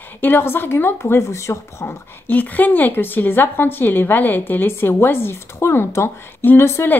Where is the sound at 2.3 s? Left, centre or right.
Left.